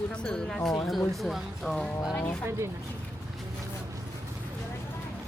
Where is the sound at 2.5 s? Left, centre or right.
Right.